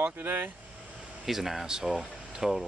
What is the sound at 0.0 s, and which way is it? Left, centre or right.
Speech, right.